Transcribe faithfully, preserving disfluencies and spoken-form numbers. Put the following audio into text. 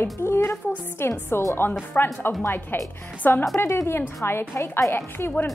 A beautiful stencil on the front of my cake. So I'm not gonna do the entire cake. I actually wouldn't